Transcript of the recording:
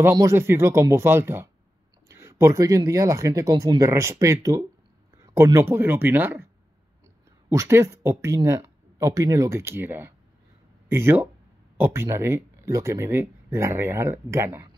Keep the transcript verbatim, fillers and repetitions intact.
Podamos decirlo con voz alta, porque hoy en día la gente confunde respeto con no poder opinar. Usted opina, opine lo que quiera, y yo opinaré lo que me dé la real gana.